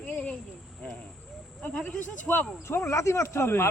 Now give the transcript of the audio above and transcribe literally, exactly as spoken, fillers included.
এই এই যে আমি ভাবি শুধু ছোঁয়াবো। সব লাথি মারতে হবে।